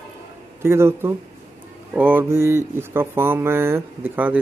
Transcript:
ठीक है दोस्तों, और भी इसका फॉर्म मैं दिखा देता।